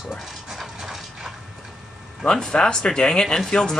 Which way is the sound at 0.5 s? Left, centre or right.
Centre.